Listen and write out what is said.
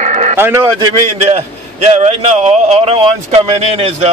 I know what you mean there. Yeah, right now all the ones coming in is the